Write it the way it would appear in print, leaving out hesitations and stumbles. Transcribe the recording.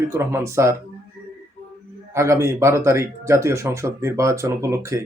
Rahman sir আগামী 12 তারিখ জাতীয় সংসদ নির্বাচন উপলক্ষে।